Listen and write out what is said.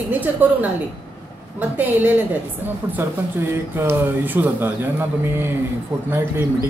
Signature करूंक नासली, मात तें येयलेलें त्या दिसा. पूण सरपंच, एक इशू जाता जेन्ना तुमी फोर्टनायटली मिटींग.